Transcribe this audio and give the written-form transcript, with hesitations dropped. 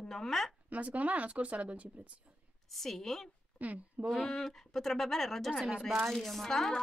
Me. Ma secondo me l'anno scorso era Dolci Preziosi. Sì. Boh. Potrebbe avere ragione la Forse mi sbaglio, regista. Ma.